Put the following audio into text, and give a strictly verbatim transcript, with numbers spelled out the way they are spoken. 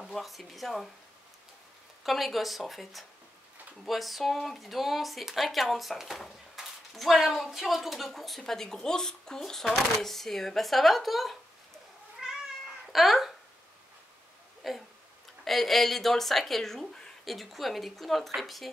Boire, c'est bizarre, hein. Comme les gosses en fait. Boisson, bidon, c'est un quarante-cinq. Voilà mon petit retour de course. C'est pas des grosses courses, hein, mais c'est... Bah ça va toi? Hein? Elle, elle est dans le sac, elle joue. Et du coup, elle met des coups dans le trépied.